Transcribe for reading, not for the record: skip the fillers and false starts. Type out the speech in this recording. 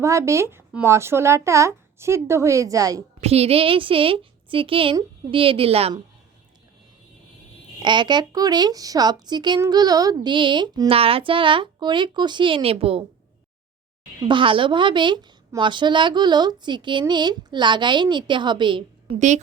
ভাবে মশলাটা সিদ্ধ হয়ে যায়। ফিরে এসে চিকেন দিয়ে দিলাম। এক এক করে সব চিকেনগুলো দিয়ে নাড়াচাড়া করে কষিয়ে নেব। ভালোভাবে মশলাগুলো চিকেনের লাগাইয়ে নিতে হবে। দেখুন।